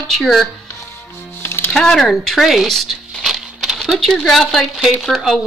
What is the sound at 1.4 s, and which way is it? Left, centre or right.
Music, left.